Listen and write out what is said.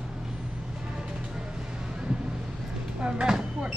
All right, pork.